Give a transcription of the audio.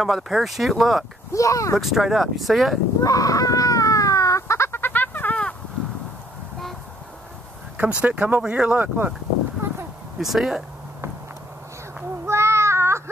By the parachute, look. Yeah. Look straight up. You see it? Wow. Come over here, look, look. You see it? Wow.